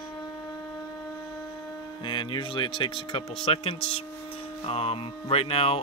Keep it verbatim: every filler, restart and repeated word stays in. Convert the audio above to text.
And usually it takes a couple seconds. Um, right now